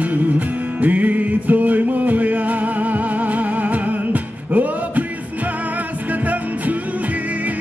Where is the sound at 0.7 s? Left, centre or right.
Right.